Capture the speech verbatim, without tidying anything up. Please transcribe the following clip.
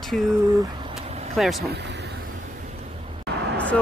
To Clairesholm. So.